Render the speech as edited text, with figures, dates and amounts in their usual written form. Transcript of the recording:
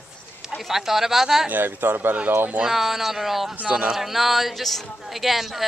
If I thought about that? Yeah, have you thought about it at all more? No, not at all. Still not at all. No, just, again,